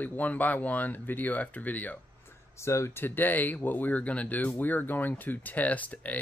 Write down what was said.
One by one, video after video. So today, what we are going to do, we are going to test